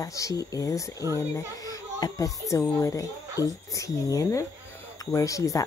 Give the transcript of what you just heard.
That she is in episode 18, where she's at